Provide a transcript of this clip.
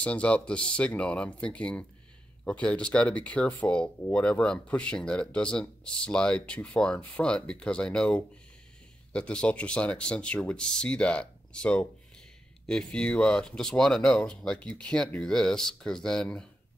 Sends out this signal, and I'm thinking, okay, I just got to be careful whatever I'm pushing that it doesn't slide too far in front, because I know that this ultrasonic sensor would see that. So if you just want to know, like, you can't do this because then